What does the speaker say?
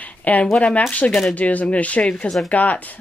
And what I'm actually going to do is I'm going to show you, because I've got